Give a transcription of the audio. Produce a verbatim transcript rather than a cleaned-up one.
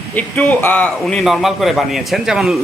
একটু আহ, উনি নর্মাল করে বানিয়েছেন, যেমন।